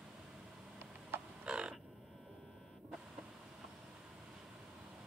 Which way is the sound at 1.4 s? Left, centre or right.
Right.